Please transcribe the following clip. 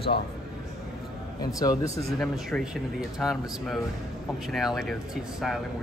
Off. And so this is a demonstration of the autonomous mode functionality of TeSys Island.